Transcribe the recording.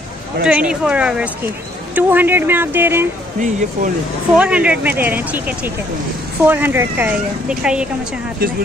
24 hours की। 200 में आप दे रहे हैं? नहीं, ये 400 में दे रहे हैं। ठीक है, ठीक है, 400 का है ये। दिखाइएगा मुझे हाथ में।